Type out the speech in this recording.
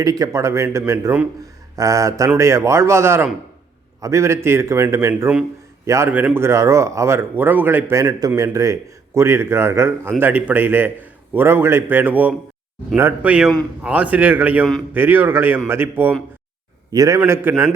நீடிக்கப்பட வேண்டும் என்றும், தன்னுடைய வாழ்வாதாரம் அபிவிருத்தி இருக்க வேண்டும் என்றும் யார் விரும்புகிறாரோ அவர் உறவுகளை பேணட்டும் என்று கூறியிருக்கிறார்கள். அந்த அடிப்படையிலே உறவுகளை பேணுவோம், நட்பையும் ஆசிரியர்களையும் பெரியோர்களையும் மதிப்போம், இறைவனுக்கு நன்றி.